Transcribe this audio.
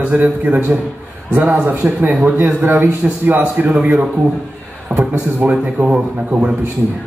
Prezidentky, takže za nás, za všechny hodně zdraví, štěstí, lásky do nového roku a pojďme si zvolit někoho, na koho budeme pyšní.